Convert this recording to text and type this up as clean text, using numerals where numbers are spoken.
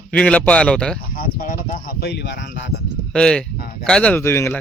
विंगला पळाला होता का? हाच पळाला होता, हा पहिली बार आणला हातात. होय. हा. काय झालं होतं विंगला?